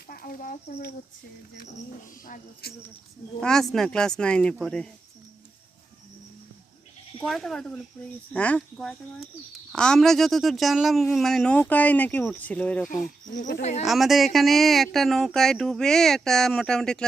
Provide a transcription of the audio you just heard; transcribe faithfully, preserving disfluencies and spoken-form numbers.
আমার বাবা ফোন করে করছে যে পাঁচ বছর যাচ্ছে। পাঁচ না, ক্লাস নাইনে পড়ে। গড়াতে গড়াতে বলে পড়ে গেছে। হ্যাঁ, গড়াতে গড়াতে। আমরা যতদূর জানলাম মানে নৌকায় নাকি উঠছিল এরকম। আমাদের এখানে একটা নৌকায় ডুবে একটা মোটামুটি।